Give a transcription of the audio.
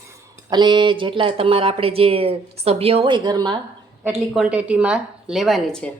અને જેટલા તમારા આપણે જે સભ્યો હોય ઘરમાં એટલી ક્વોન્ટિટીમાં લેવાની છે.